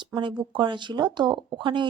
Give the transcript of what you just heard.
মানে বুক করা ছিল, তো ওখানে।